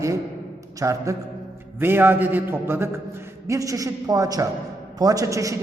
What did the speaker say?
Çarptık. Veya dedi, topladık. Bir çeşit poğaça. Poğaça çeşidi.